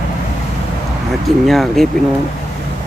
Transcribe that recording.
หากินยากเด้พี่น้อง